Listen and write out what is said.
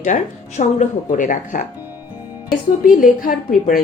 সংগ্রহ করে রাখা। এসওপি লেখার প্রিপারেশন।